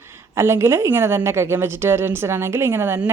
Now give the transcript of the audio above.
അല്ലെങ്കിൽ ഇങ്ങനെ തന്നെ കഴിക്കാം. വെജിറ്റേറിയൻസിനാണെങ്കിൽ ഇങ്ങനെ തന്നെ.